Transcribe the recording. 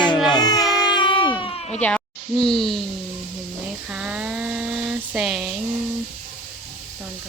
นี่ เห็นไหมคะ แสง ตอนกลาง